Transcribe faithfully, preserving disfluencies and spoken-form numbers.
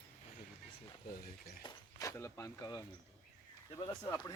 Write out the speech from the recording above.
त्याला पानकावळा म्हणतो. हे बघा सर, आपण.